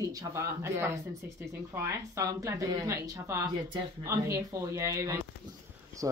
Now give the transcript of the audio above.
Each other as brothers and sisters in Christ. So I'm glad that we've met each other. Yeah, definitely. I'm here for you. So.